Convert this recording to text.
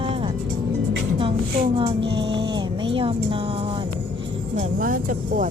น้องภูงอแงไม่ยอมนอน เหมือนว่าจะปวด